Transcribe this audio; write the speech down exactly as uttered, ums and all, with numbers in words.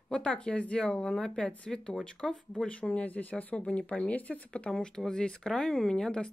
Вот так я сделала на пять цветочков. Больше у меня здесь особо не поместится, потому что вот здесь с краю у меня достаточно.